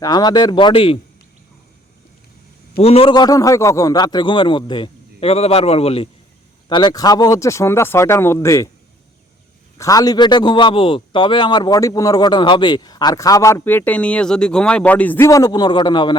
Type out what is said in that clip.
আমাদের বডি পুনর্গঠন হয় কখন? রাত্রে ঘুমের মধ্যে। এ কথা তো বারবার বলি। তাহলে খাবো হচ্ছে সন্ধ্যা 6টার মধ্যে, খালি পেটে ঘুমাবো, তবে আমার বডি পুনর্গঠন হবে। আর খাবার পেটে নিয়ে যদি ঘুমাই, বডি জীবনও পুনর্গঠন হবে না।